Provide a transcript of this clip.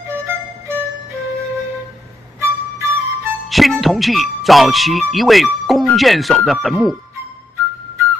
青铜器早期一位弓箭手的坟墓。